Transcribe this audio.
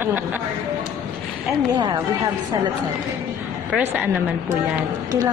And yeah, we have Celeteque. Pero saan naman po yan? Kailangan.